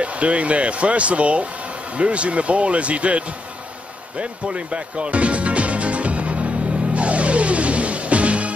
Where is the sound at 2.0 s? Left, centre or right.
Right.